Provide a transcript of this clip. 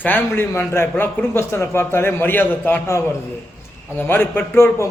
Family மேன்றா இப்போலாம் குடும்பஸ்தனை பார்த்தாலே மரியாதை தானாக வருது. அந்த மாதிரி பெட்ரோல் பம்ப்.